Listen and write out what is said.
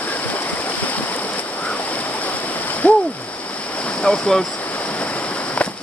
Woo! That was close.